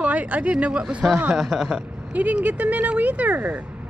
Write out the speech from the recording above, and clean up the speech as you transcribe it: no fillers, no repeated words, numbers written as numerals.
I didn't know what was wrong. He didn't get the minnow either.